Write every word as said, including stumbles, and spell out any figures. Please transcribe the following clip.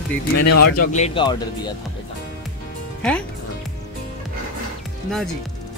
मैंने hot chocolate का order दिया था बेटा। है ना जी।